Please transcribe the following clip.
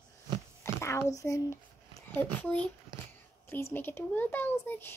1,000, hopefully. Please make it to 1,000.